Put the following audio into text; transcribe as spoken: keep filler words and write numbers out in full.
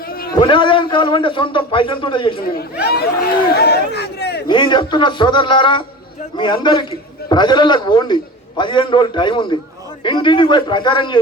పునాదాని కాలువ అంటే సొంతం పైసలతో చేసింది నేను. నేను చెప్తున్న సోదరులారా, మీ అందరికీ ప్రజలకు పోండి, పదిహేను రోజులు టైం ఉంది, ఇంటింటికి పోయి ప్రచారం చేయండి.